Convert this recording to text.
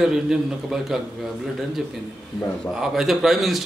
Indian blood అని చెప్పింది. అయితే ప్రైమ్ మినిస్టర్.